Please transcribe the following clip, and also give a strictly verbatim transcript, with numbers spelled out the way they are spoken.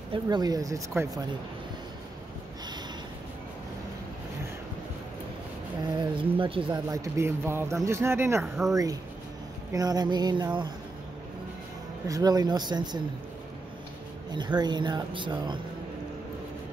It really is. It's quite funny. As much as I'd like to be involved, I'm just not in a hurry. You know what I mean? No, there's really no sense in, in hurrying up, so.